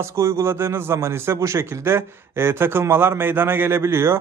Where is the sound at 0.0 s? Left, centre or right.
Right.